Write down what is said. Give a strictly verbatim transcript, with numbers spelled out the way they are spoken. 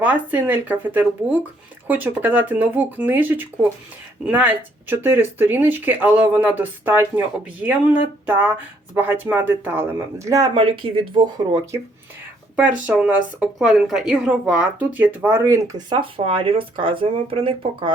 Вас, це Нелька Фетербук. Хочу показати нову книжечку на чотири сторіночки, але вона достатньо об'ємна та з багатьма деталями. Для малюків від двох років. Перша у нас обкладинка ігрова. Тут є тваринки сафарі, розказуємо про них, показуємо.